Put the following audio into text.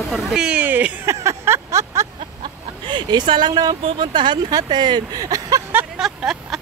Isa lang naman pupuntahan natin.